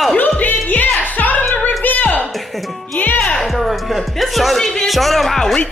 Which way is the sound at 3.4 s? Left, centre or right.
Centre.